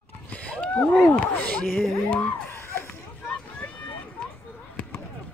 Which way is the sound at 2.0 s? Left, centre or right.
Left.